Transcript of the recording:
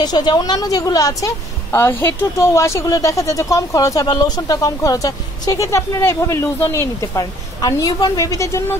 শেষ হয়ে যায়। অন্যান্য যেগুলো আছে head to toe wash, এগুলো দেখা যায় যে কম খরচ হয় বা লোশনটা কম খরচ হয়, সেক্ষেত্রে আপনারা এভাবে লুজও নিয়ে নিতে পারেন। আর নিউবর্ন বেবিদের জন্য